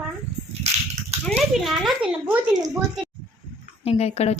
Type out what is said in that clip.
అన్న తిను, అన్న తిను, బూ తిను, బూ తిను. ఇంకా ఇక్కడ.